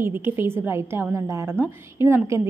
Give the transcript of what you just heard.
രീതിക്ക് face bright ആവുന്നുണ്ടായിരുന്നു. ഇനി നമുക്ക് എന്ത്